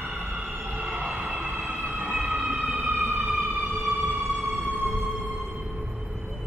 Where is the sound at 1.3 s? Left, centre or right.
Right.